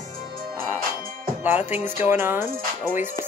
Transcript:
A lot of things going on. Always